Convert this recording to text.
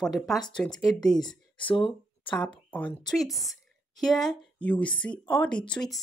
for the past 28 days. So tap on tweets. Here you will see all the tweets.